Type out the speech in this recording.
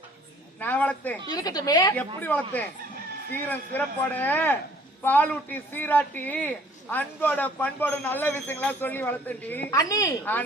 நான் வளர்த்தேன். இருக்கட்டுமே. எப்படி வளர்த்தேன்? சீரம் சிறப்போட பாலூட்டி சீராட்டி அன்போட பண்போட நல்ல விஷயங்களா சொல்லி வளர்த்தேன்டி. அண்ணி.